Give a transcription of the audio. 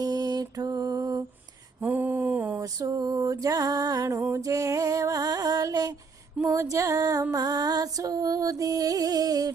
દીઠું. હું શું જાણું જે વાલે મુજમાં સુધી.